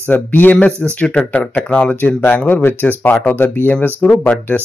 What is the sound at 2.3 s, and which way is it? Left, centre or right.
Speech, left.